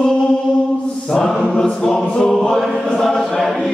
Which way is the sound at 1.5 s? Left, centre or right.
Centre.